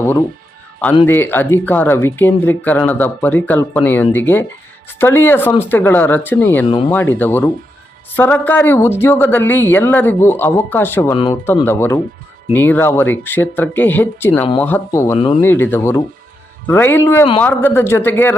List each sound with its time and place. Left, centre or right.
1.0 s speech: centre
6.7 s speech: left
6.9 s speech: centre